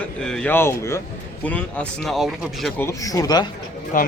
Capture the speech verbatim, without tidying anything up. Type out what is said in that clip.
E, yağ oluyor. Bunun aslında Avrupa bir jack olup şurada tam.